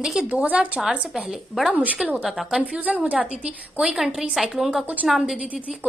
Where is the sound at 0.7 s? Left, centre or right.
Centre.